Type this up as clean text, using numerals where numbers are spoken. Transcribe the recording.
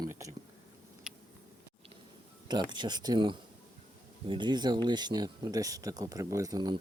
Так, частину відрізав лишнє, ну, десь тако приблизно нам.